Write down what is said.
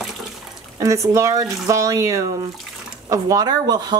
And this large volume of water will help.